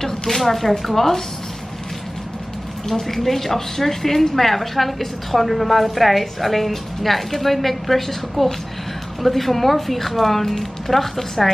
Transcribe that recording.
$30 per kwast. Wat ik een beetje absurd vind. Maar ja, waarschijnlijk is het gewoon de normale prijs. Alleen, ja, ik heb nooit MAC brushes gekocht. Omdat die van Morphe gewoon prachtig zijn.